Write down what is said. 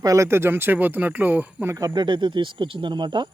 రూపాయలు అయితే జమ చేయబోతున్నట్లు మనకు అప్డేట్ అయితే తీసుకొచ్చిందనమాట.